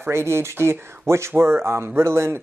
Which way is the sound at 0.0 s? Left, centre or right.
Right.